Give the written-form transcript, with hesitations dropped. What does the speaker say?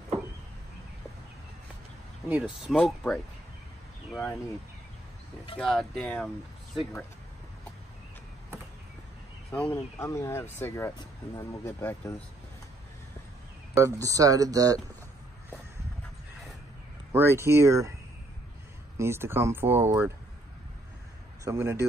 I need a smoke break. What I need a goddamn cigarette. So I'm gonna have a cigarette and then we'll get back to this. I've decided that right here needs to come forward. So I'm gonna do